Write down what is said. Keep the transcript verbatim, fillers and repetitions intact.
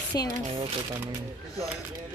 Sí, no. Hay otro también.